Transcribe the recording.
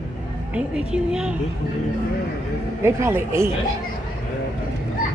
Ain't they cute, y'all? They probably ate.